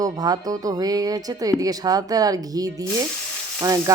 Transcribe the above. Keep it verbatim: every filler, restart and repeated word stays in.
ভাতও তো হয়ে গেছে, তো এদিকে সাদা তেল আর ঘি দিয়ে মানে।